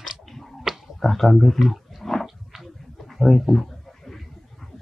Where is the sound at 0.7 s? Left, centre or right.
Centre.